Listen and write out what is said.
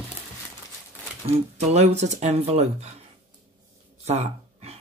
And the loaded envelope that